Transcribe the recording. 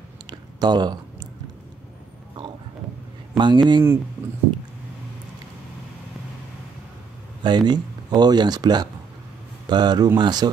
Tol. Mang ini, nah ini, oh yang sebelah baru masuk.